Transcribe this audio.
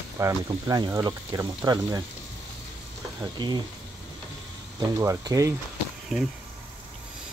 Para mi cumpleaños. Eso es lo que quiero mostrarles. Miren, aquí tengo arcade, miren.